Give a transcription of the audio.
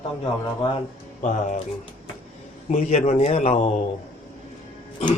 ต้องยอมรับว่า มื้อเย็นวันนี้เรา